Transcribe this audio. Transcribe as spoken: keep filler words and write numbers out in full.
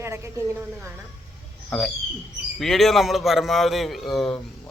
ഇടയ്ക്കൊക്കെ ഇങ്ങനെ വന്ന് കാണാം. അതെ, വീഡിയോ നമ്മൾ പരമാവധി ഉം,